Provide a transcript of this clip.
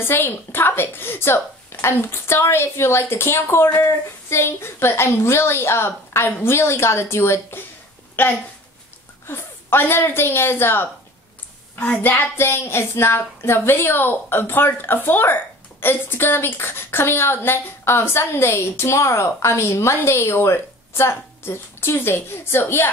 Same topic. So I'm sorry if you like the camcorder thing, but I really gotta do it. And another thing is, that thing is not the video part 4. It's gonna be coming out Sunday, tomorrow. I mean Monday or Tuesday. So yeah.